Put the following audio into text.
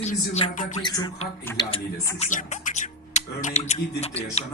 Yıllarda pek çok hak ihlaliyle suçlandı. Örneğin İdlib'de yaşanan